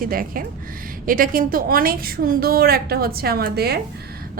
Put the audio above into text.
দেখেন, এটা কিন্তু অনেক সুন্দর একটা হচ্ছে আমাদের।